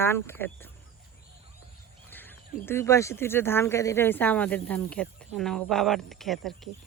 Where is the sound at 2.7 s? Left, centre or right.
Centre.